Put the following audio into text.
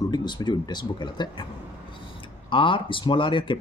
उसमें जो इंटरेस्ट वो कहलाता है amount. Are small are या।